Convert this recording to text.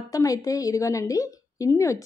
మొత్తం అయితే ఇదిగోనండి ఇన్ని వచ్చి.